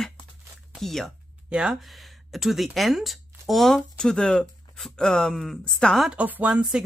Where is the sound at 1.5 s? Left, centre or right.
Centre.